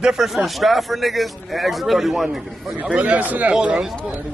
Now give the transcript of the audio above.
Difference from Stratford niggas and Exit 31 niggas. I really answer that, bro.